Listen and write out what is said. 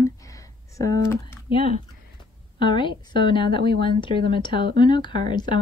So yeah. Alright, so now that we went through the Mattel Uno cards, I